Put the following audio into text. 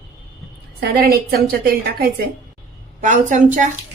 साधारण 1 चमचा तेल टाकायचंय, पाव चमचा.